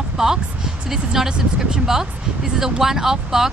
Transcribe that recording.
Box. So this is not a subscription box. This is a one-off box.